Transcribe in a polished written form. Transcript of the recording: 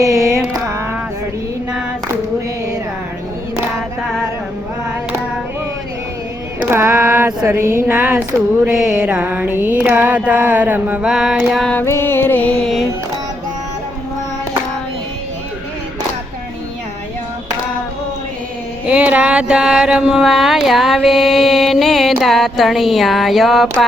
વાંસળીના સુરે રાણી રાધા રમવા આવો રે. વાસરીના સુરે રાણી રાધા રમવા આવે રે. રાધા રમવા આવે એને દાતણિયાય પાવો રે. એ રાધા રમવા આવે ને દાતણિયા.